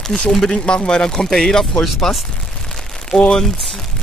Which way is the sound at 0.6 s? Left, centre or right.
Left.